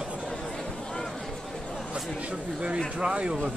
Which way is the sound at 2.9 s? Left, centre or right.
Right.